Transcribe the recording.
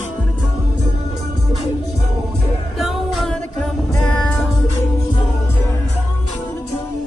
Don't wanna come down.